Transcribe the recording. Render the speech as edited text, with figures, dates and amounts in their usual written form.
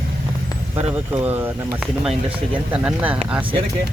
ಬರಬೇಕು ನಮ್ಮ ಸಿನಿಮಾ ಇಂಡಸ್ಟ್ರಿಗೆ ಅಂತ ನನ್ನ ಆಸೆ.